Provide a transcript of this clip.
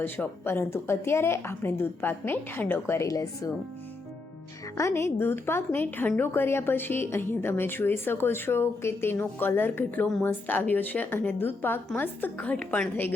છો. પરંતુ અત્યારે આપણે દૂધપાકને ઠંડો કરી લેશું અને દૂધપાકને ઠંડો કર્યા પછી અહીંયા તમે જોઈ શકો છો કે તેનો કલર કેટલો મસ્ત આવ્યો છે અને દૂધપાક મસ્ત ઘટ પણ થઈ.